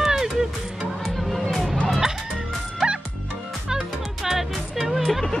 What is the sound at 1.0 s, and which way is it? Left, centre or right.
Music, centre.